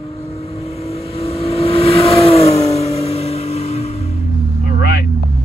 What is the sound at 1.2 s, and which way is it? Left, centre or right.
Vehicle, centre.